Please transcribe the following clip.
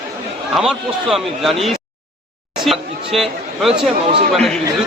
আমার প্রশ্ন আমি জানিয়েছি, ইচ্ছে হয়েছে অভিষেক ব্যানার্জির বিরুদ্ধে।